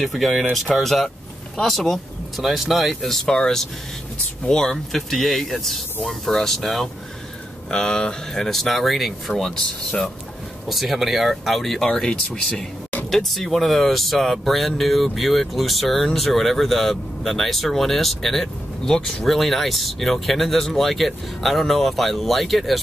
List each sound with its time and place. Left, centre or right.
0.0 s speech: centre
10.7 s speech: centre
11.9 s speech: centre
13.1 s speech: centre